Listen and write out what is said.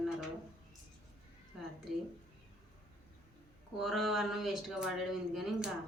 రాత్రి కూర అన్నం వేస్ట్గా వాడడం ఎందుకని ఇంకా.